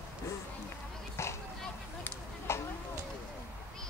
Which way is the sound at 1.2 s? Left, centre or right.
Left.